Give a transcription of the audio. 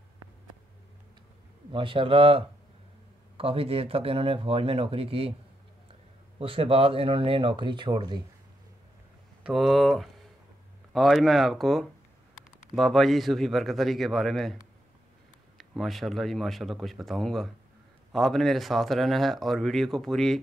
माशाअल्लाह काफ़ी देर तक इन्होंने फ़ौज में नौकरी की, उसके बाद इन्होंने नौकरी छोड़ दी। तो आज मैं आपको बाबा जी सूफ़ी बरकत अली के बारे में माशाअल्लाह जी माशाअल्लाह कुछ बताऊंगा। आपने मेरे साथ रहना है और वीडियो को पूरी।